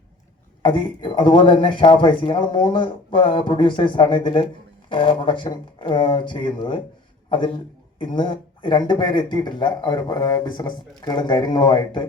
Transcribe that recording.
അതുപോലെ തന്നെ ഷാ ഫൈസി. ഞങ്ങൾ മൂന്ന് പ്രൊഡ്യൂസേഴ്സാണ് ഇതിൽ പ്രൊഡക്ഷൻ ചെയ്യുന്നത്. അതിൽ ഇന്ന് രണ്ട് പേര് എത്തിയിട്ടില്ല, അവർ ബിസിനസ്സുകളും കാര്യങ്ങളുമായിട്ട്.